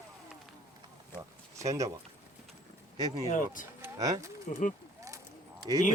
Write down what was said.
Bak sen de bak. Hepiniz Evet. bakın. He? Hı hı. İyi mi?